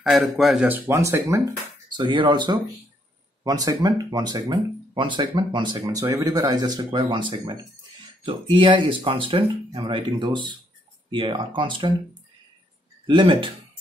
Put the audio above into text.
I require just one segment. So here also one segment, one segment, one segment, one segment. So everywhere I just require one segment. So EI is constant. I'm writing those EI are constant. Limit.